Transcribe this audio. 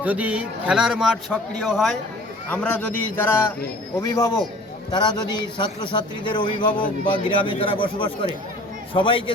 যদি খেলার মাঠ সক্রিয় হয়, আমরা যদি যারা অভিভাবক, তারা যদি ছাত্রছাত্রীদের অভিভাবক বা গ্রামে তারা বসবাস করে, সবাইকে।